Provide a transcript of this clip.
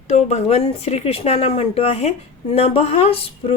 तो भगवान श्रीकृष्णांना म्हणतो आहे, नभः.